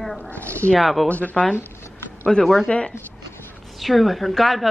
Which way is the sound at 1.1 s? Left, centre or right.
Left.